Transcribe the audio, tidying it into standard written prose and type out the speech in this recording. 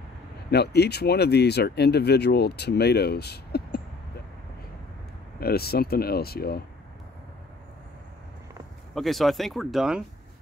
Now, each one of these are individual tomatoes. That is something else, y'all. Okay, so I think we're done.